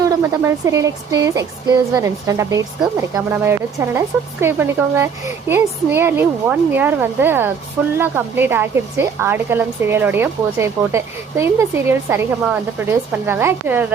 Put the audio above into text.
நம்ம Tamil serial express exclusive and instant அப்டேட்ஸ்க்கு மறக்காம நம்ம யூடியூப் சேனலை சப்ஸ்கிரைப் பண்ணிக்கோங்க. S, nearly one year வந்து ஃபுல்லாக கம்ப்ளீட் ஆகிடுச்சு ஆடுகளம் சீரியலோடைய பூஜை போட்டு. ஸோ இந்த சீரியல் சரிகமாக வந்து ப்ரொடியூஸ் பண்ணுறாங்க.